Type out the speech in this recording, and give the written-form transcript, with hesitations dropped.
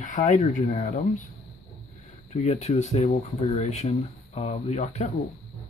Hydrogen atoms to get to the stable configuration of the octet rule.